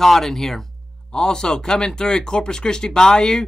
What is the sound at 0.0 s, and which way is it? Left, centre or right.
Speech, centre.